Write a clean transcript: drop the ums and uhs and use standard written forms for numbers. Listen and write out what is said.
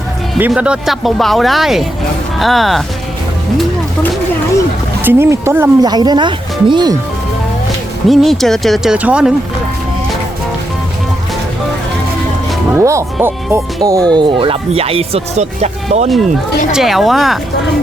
บีมกระโดดจับเบาๆได้ นี่ต้นลำไย ที่นี่มีต้นลำไยด้วยนะ นี่ นี่เจอช่อหนึ่ง โอ้โอ้โอ้โอ้ลำไยสดๆจากต้น แจ๋วอะ